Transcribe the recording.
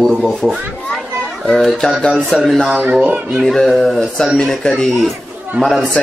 Wuro ngo foof. Caggal salminago, mbiɗa salmina kadi madame.